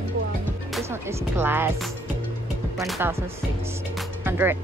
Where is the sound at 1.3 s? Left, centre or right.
Centre.